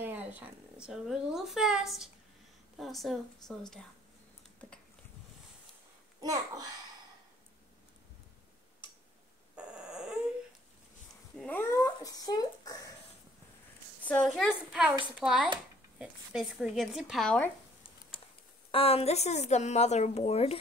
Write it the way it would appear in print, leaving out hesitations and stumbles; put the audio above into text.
At a time. So it goes a little fast, but also slows down the card. Now I think, so here's the power supply. It basically gives you power. This is the motherboard.